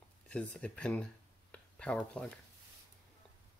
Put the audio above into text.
is a pin power plug.